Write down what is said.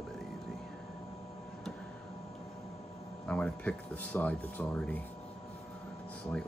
Bit easy. I want to pick the side that's already slightly.